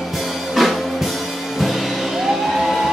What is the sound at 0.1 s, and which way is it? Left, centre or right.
Music, centre.